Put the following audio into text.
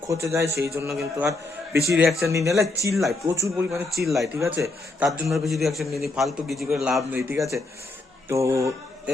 খচে যায়, সেই জন্য কিন্তু আর বেশি রিয়াকশন নিয়ে নিলে চিল্লায়, প্রচুর পরিমাণে চিল্লায়, ঠিক আছে? তার জন্য আর বেশি রিয়াকশন নিয়ে নি, ফালতু কিছু করে লাভ নেই, ঠিক আছে? তো।